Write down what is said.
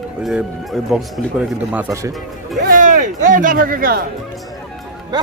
ওই যে ওই বক্সগুলি করে কিন্তু মাছ আসে।